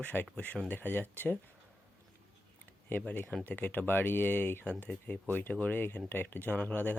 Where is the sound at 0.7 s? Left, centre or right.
Left.